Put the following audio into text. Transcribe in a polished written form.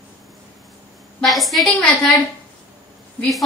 By splitting method, we